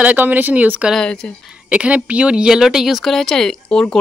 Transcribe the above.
Colour combination use করা হয়েছে। এখানে পিওর ইয়েলোটা ইউজ করা হয়েছে, আর ওর।